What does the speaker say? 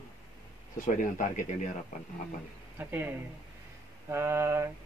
Sesuai dengan target yang diharapkan. Apa nih? Oke.